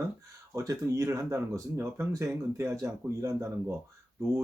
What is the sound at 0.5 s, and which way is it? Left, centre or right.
Speech, right.